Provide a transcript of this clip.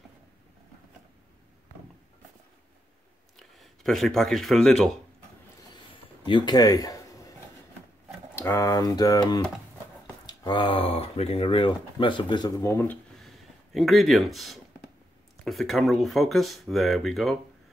Specially packaged for Lidl, UK. And making a real mess of this at the moment. Ingredients. If the camera will focus, there we go.